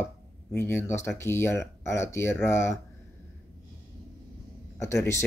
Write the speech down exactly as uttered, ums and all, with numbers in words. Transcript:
viniendo hasta aquí a, a la Tierra. Aterricé.